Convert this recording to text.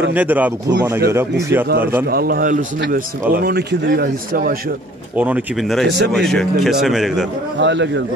Nedir abi kurbana göre bu fiyatlardan? Allah hayırlısını versin. 10-12 liraya hisse başı. 10-12 bin lira hisse başı. Kesemeyecekler. Hale geldi.